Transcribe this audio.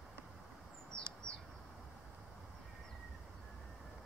(no speech)